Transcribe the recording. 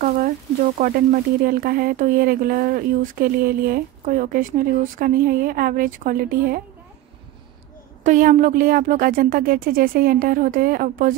Cover जो cotton material का है, तो ये रेगुलर यूज़ के लिए लिए, कोई ओकेशनल यूज़ का नहीं है, ये एवरेज क्वालिटी है। तो ये हम लोग लिए, आप लोग अजंता गेट से जैसे ही एंटर होते हैं अपोजिट।